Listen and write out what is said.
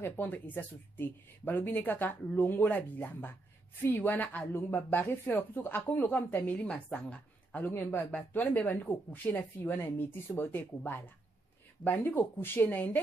Répondre eza susu te. Balobi ne kaka longola bilamba. Fille wana alongi, babare fille wana, akomi lokola moto ameli masanga. Alongi bato wana mbe bandi kocoucher na fille wana ya métisse oyo bauta ekobala, bandi kocoucher na ye.